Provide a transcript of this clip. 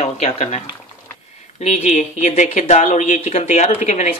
और क्या करना है। लीजिए ये देखिए दाल और ये चिकन तैयार हो चुके हैं। मैंने।